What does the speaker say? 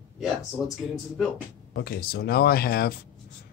Yeah, so let's get into the build. Okay, so now I have